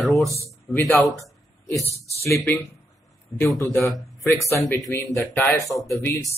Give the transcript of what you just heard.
Roads without slipping due to the friction between the tires of the wheels.